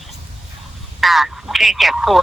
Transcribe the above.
เลขจับคู่